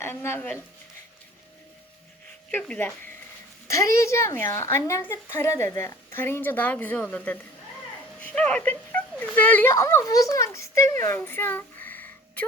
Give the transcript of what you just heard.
Annem böyle. Çok güzel. Tarayacağım ya. Annem de tara dedi. Tarayınca daha güzel olur dedi. Şuna bakın, çok güzel ya ama bozmak istemiyorum şu an. Çok.